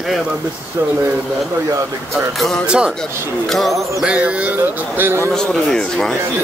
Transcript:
Damn, I missed the show last night. I know y'all niggas turned up. Turn. Congress, man. Man, that's what it is, man.